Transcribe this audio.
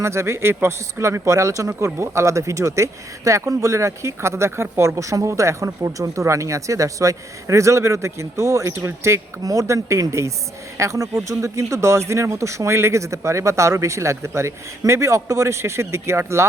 যাবে। এই প্রসেসগুলো আমি পরে আলোচনা করব আলাদা ভিডিওতে। তো এখন বলে রাখি, খাতা দেখার পর্ব সম্ভবত এখনও পর্যন্ত রানিং আছে। That's why result বেরোতে কিন্তু it will take more than 10 days. এখনও পর্যন্ত কিন্তু 10 দিনের মতো সময় লেগে যেতে পারে বা তারও বেশি লাগতে পারে। মেবি অক্টোবরের শেষের দিকে আর।